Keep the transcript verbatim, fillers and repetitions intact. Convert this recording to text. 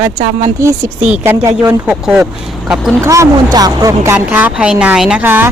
ประจำวันที่ สิบสี่ กันยายน หกหก ขอบคุณข้อมูลจากกรมการค้าภายในนะคะ